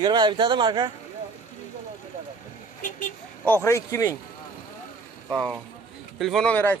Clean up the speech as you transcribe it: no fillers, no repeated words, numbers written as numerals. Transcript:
20 bitadimi aka? Oxiri 2000. Tamam. Telefon nomeri ayt.